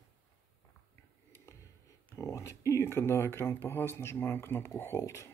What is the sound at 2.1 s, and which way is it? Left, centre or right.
Speech, left.